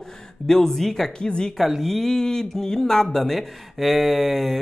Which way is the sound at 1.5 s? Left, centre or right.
Centre.